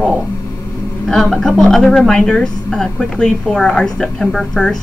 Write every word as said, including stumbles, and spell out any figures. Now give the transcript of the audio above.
Roll. Um, a couple other reminders uh, quickly for our September first.